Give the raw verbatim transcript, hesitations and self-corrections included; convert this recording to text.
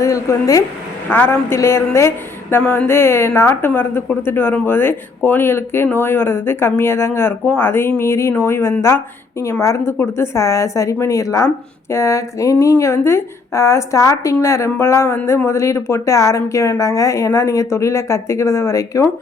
அதுகளுக்கு வந்து ஆரம்பத்திலேருந்தே நம்ம வந்து நாட்டு மருந்து கொடுத்துட்டு வரும்போது கோழிகளுக்கு நோய் வர்றது கம்மியாக தாங்க இருக்கும். அதையும் மீறி நோய் வந்தால் நீங்கள் மருந்து கொடுத்து ச சரி பண்ணிடலாம். நீங்கள் வந்து ஸ்டார்டிங்கில் ரொம்பலாம் வந்து முதலீடு போட்டு ஆரம்பிக்க வேண்டாங்க. ஏன்னா நீங்கள் தொழிலை கற்றுக்கிறது வரைக்கும்.